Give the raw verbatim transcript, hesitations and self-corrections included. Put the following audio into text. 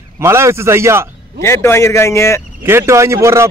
மலை வர்சஸ் ஐயா கேட்டு வாங்கியிருக்காங்க. கேட்டு வாங்கி போடுறா.